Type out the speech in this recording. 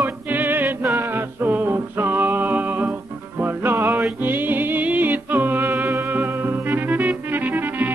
Και να σου ξομολογηθώ.